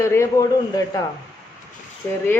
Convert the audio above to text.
ചെറിയ ബോർഡും ഉണ്ട് കേട്ടോ. ചെറിയ.